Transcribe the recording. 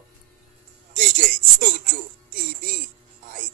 DJ Studio TV.